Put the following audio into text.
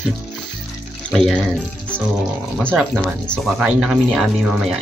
Ayan. So, masarap naman. So, kakain na kami ni Abby mamaya.